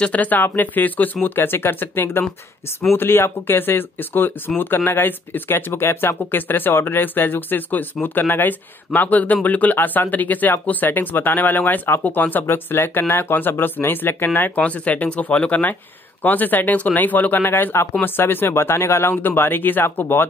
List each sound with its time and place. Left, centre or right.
0.0 s speech: centre